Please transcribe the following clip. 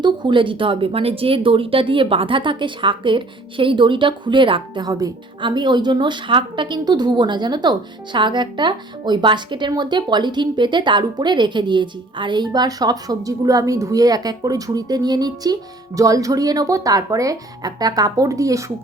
খুলে দিতে হবে, মানে যে দড়িটা দিয়ে বাঁধা থাকে শাকের, সেই দড়িটা খুলে রাখতে হবে। আমি ওই জন্য শাকটা কিন্তু ধুবো না, জানো তো, শাক একটা ওই বাস্কেটের মধ্যে পলিথিন পেতে তার উপরে রেখে দিয়েছি। আর এইবার সব সবজিগুলো আমি ধুয়ে এক এক করে ঝুড়িতে নিয়ে নিচ্ছি, জল ঝরিয়ে নেবো, তারপরে একটা কাপড় দিয়ে।